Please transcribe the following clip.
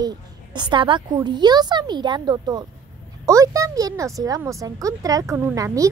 Estaba curiosa mirando todo. Hoy también nos íbamos a encontrar con un amigo.